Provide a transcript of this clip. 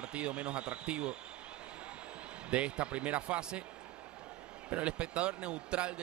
Partido menos atractivo de esta primera fase, pero el espectador neutral.